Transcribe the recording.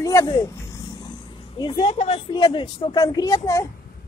Из этого следует, что конкретно